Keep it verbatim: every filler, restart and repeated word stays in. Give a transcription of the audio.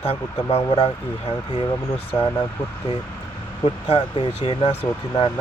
ทังอุตตมังวรังอิหังเทวมนุสสานังพุทเต พุทธเตเชนะโสทินา